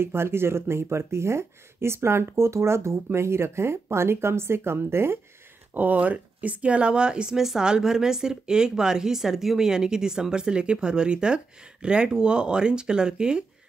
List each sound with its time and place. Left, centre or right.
0.0 s speech: right
5.8 s speech: right; by 13.5 s centre